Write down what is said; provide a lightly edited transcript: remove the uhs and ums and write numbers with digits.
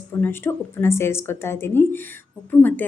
ಸ್ಪೂನಷ್ಟು ಉಪ್ಪನ್ನ ಸೇರಿಸ್ಕೊತಾ ಇದ್ದೀನಿ. ಉಪ್ಪು ಮತ್ತು.